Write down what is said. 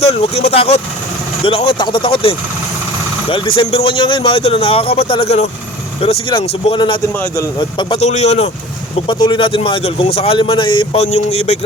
Idol, huwag kayong matakot. Dahil ako, takot na takot eh. Dahil December 1 nga ngayon, mga idol, nakakaba talaga, no? Pero sige lang, subukan na natin, mga idol. At pagpatuloy yung ano, pagpatuloy natin, mga idol, kung sakali man na i-impound yung e-bike.